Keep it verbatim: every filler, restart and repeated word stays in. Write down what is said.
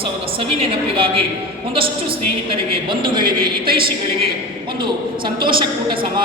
ಉತ್ಸವದ ಸವಿ ನೆನಪಿಗಾಗಿ ಒಂದಷ್ಟು ಸ್ನೇಹಿತರಿಗೆ, ಬಂಧುಗಳಿಗೆ, ಹಿತೈಷಿಗಳಿಗೆ ಒಂದು ಸಂತೋಷಕೂಟ ಸಮಾರಂಭ.